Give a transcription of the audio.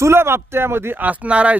सुलभ हप्त्यामध्ये असणार आहे.